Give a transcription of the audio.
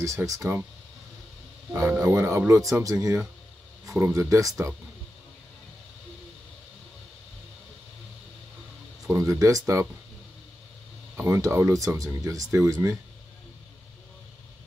This Hexcam, and I want to upload something here from the desktop. From the desktop, I want to upload something. Just stay with me.